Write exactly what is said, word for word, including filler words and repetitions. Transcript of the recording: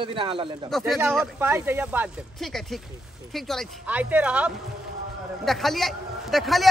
दिन अहाँ लऽ लेब। जहिया होत पाइ जहिया बात देब। ठीक है ठीक ठीक चलै छी। आइते रहब। देखलियै देखलियै।